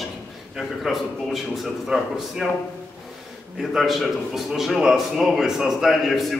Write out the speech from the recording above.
Я как раз вот получился этот ракурс снял. И дальше это послужило основой создания всего.